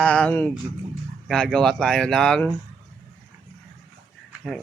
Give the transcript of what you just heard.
Gagawa tayo ng.